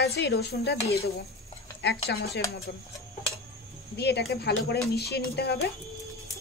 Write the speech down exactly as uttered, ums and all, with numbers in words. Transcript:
আছে এই রসুনটা দিয়ে দেবো এক চামচের মতন, দিয়ে এটাকে ভালো করে মিশিয়ে নিতে হবে।